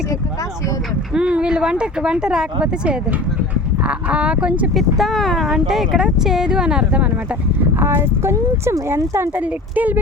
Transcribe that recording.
వీళ్ళు వంట రాకపోతే చేదు. కొంచెం పిత్త అంటే ఇక్కడ చేదు అని అర్థం అనమాట. కొంచెం ఎంత అంటే లిటిల్.